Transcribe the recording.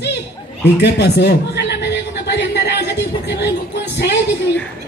Sí. ¿Y qué pasó? Ojalá me den una varias naranjas, dije, porque vengo con sed, dije.